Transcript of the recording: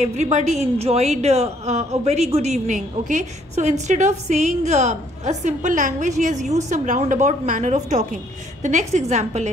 Everybody enjoyed a very good evening. Okay, so instead of saying a simple language, he has used some roundabout manner of talking. The next example.